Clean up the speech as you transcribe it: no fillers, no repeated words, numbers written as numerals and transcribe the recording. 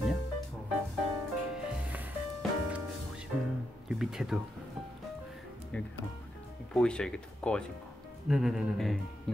보시면 이 밑에도 여기 보이시죠? 이게 두꺼워진 거. 네네네네. 네.